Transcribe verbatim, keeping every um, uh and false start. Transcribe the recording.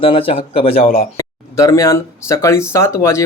मतदानाचा हक्क बजावला. दरम्यान सकाळी सात वाजे.